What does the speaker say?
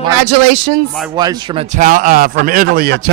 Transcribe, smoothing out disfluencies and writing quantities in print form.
Congratulations. My wife's from Italy.